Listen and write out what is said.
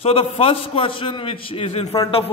So the first question which is in front of